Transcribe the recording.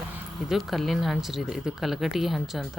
ಇದು ಕಲ್ಲಿನ ಹಂಚು ರೀ. ಇದು ಕಲಘಟಗಿ ಹಂಚು ಅಂತ.